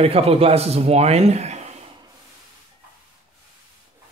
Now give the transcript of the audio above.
A couple of glasses of wine.